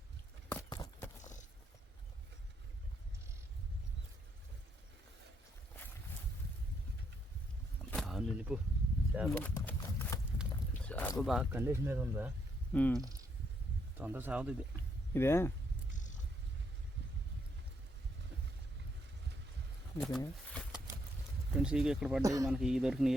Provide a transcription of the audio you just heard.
బాగుంది నిప్పు చేప. చేప బాగా కండిషన్ మీద ఉందా? తొందర సాగుతుంది. ఇదే ఫ్రెండ్స్, ఇవి ఇక్కడ పడ్డాయి మనకి, ఇవి దొరికినాయి.